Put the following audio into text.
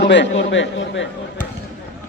করবে।